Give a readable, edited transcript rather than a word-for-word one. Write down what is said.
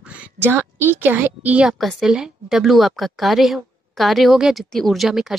जहाँ ई क्या है, ई आपका सेल है, W आपका कार्य हो गया जितनी ऊर्जा में खर्च।